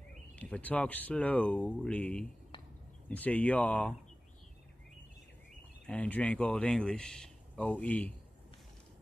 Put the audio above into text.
If I talk slowly and say y'all and drink Old English, OE.